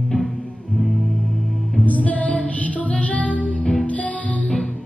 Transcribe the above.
Z deszczu wyrzęte.